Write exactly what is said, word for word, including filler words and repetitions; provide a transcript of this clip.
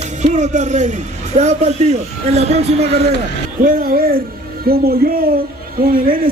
Tú no estás ready. Te has partido. En la próxima carrera pueda ver como yo con el N.